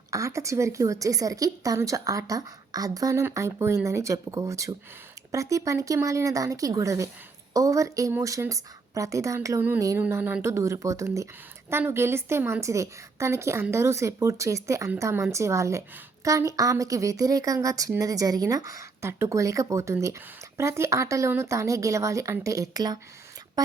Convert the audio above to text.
ఆట చివరికి వచ్చేసరికి తనుజ ఆట అధ్వానం అయిపోయిందని చెప్పుకోవచ్చు. ప్రతి పనికి మాలిన దానికి గొడవే, ఓవర్ ఎమోషన్స్, ప్రతి దాంట్లోనూ నేనున్నానంటూ దూరిపోతుంది. తను గెలిస్తే మంచిదే, తనకి అందరూ సపోర్ట్ చేస్తే అంతా మంచి వాళ్ళే. కానీ ఆమెకి వ్యతిరేకంగా చిన్నది జరిగినా తట్టుకోలేకపోతుంది. ప్రతి ఆటలోనూ తానే గెలవాలి అంటే ఎట్లా?